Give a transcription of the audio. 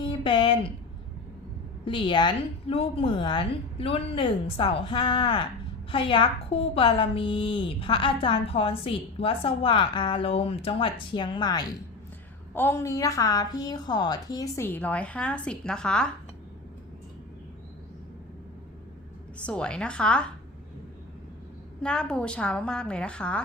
นี่เป็น เหรียญรูปเหมือนรุ่นหนึ่งเสาห้าพยัคฆ์คู่บารมี พระอาจารย์พรสิทธิ์วัดสว่างอารมณ์ จังหวัดเชียงใหม่ องค์นี้นะคะพี่ขอที่ 450 นะคะ สวยนะคะ น่าบูชามากๆเลยนะคะ